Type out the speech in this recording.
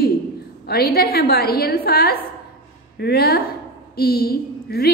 और इधर है बारी अल्फाज र ई री।